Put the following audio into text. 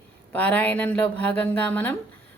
పారాయణంలో భాగంగా మనం